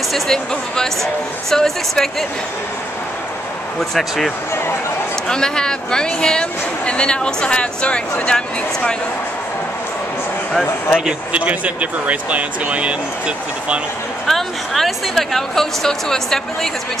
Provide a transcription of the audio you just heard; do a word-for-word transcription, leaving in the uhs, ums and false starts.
Consistent, both of us, so it's expected. What's next for you? I'm gonna have Birmingham, and then I also have Zurich for the Diamond League's final. All right, thank you. Did you guys have different race plans going into to the final? Um, honestly, like our coach talked to us separately because we're